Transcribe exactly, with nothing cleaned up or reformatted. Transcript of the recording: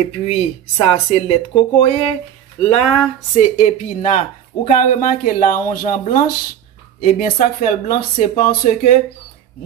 Epi sa se lèt kokoye, la se epina. Ou ka remake la on jan blanch, ebyen sa k fè l blanch se paske.